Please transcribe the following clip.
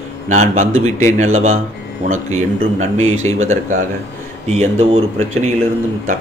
நான் வந்துவிட்டேன் அல்லவா, உனக்கு என்றும் நன்மையை செய்வதற்காக. நீ எந்த ஒரு பிரச்சனையிலிருந்தும்.